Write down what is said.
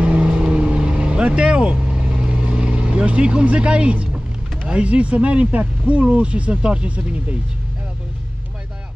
Bă, Teo! Eu știi cum zic aici? Aici zic să mergem pe acolo și să întoarcem să venim pe aici. Atunci, nu mai dai.